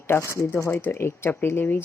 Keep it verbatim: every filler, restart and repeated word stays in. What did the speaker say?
Tux લીધો હોય તો એક ચપટી લેવી.